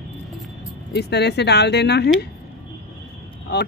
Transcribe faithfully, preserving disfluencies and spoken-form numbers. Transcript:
इस तरह से डाल देना है। और।